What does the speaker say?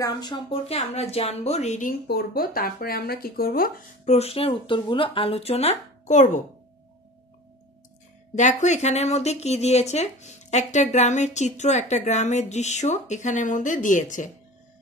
গ্রাম সম্পর্কে আমরা জানবো, রিডিং পড়বো, তারপরে আমরা কি করব, প্রশ্নের উত্তরগুলো আলোচনা করব। দেখো এখানের মধ্যে কি দিয়েছে, একটা গ্রামের চিত্র, একটা গ্রামের দৃশ্য এখানের মধ্যে দিয়েছে।